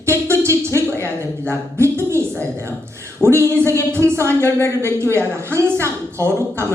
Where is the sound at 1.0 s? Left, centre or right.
Right.